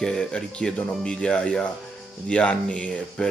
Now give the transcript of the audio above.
Che richiedono migliaia di anni per